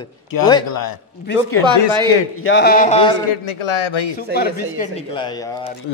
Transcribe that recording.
क्या निकला है? बिस्किट, बिस्किट यार, बिस्किट निकला है भाई, सुपर बिस्किट निकला है यार।